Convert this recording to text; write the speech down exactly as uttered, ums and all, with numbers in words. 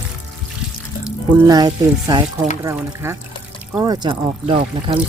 คุณนายตื่นสายของเรานะคะ ก็จะออกดอกนะคะ